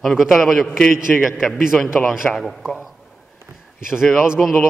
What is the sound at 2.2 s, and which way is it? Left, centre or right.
Speech, centre.